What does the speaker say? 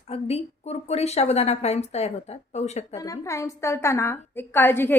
अगदी कुरकुरीत साबुदाणा फ्राईम्स तयार होतात, पाहू शकता तुम्ही. फ्राईम्स तळताना एक काळजी घ्यायची.